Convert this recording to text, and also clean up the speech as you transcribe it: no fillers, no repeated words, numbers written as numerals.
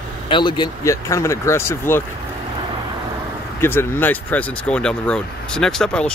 Elegant yet kind of an aggressive look. Gives it a nice presence going down the road. So next up, I will